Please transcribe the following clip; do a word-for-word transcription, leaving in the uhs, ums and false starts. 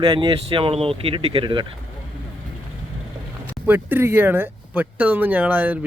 അന്വേഷിച്ച് നമ്മൾ നോക്കിയിട്ട് ടിക്കറ്റ് എടുക്കട്ടെ. പെട്ടിരിക്കുകയാണ്. പെട്ടതൊന്നും ഞങ്ങളാരും.